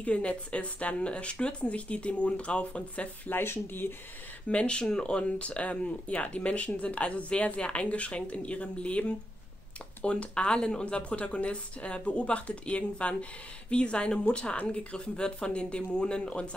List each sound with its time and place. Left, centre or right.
0.0 s a woman's voice: left
3.3 s speech: left
4.5 s a woman's voice: left